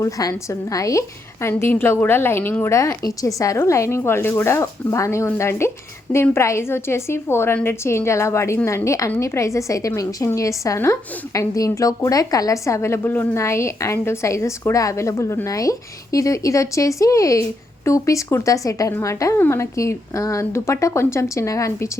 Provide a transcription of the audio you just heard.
Full hands ఉన్నాయి. And దీంట్లో కూడా లైనింగ్ కూడా ఇచ్చేసారు. లైనింగ్ క్వాలిటీ కూడా బాగానే ఉందండి. దీని ప్రైస్ వచ్చేసి 400 చేంజ్ అలా పడిందండి. అన్ని ప్రైజెస్ అయితే మెన్షన్ చేస్తాను. అండ్ దీంట్లో కూడా కలర్స్ అవైలబుల్ ఉన్నాయి అండ్ సైజెస్ కూడా అవైలబుల్ ఉన్నాయి. ఇది వచ్చేసి 2 పీస్ కుర్తా సెట్ అనమాట. మనకి దుపట్టా కొంచెం చిన్నగా అనిపించింది.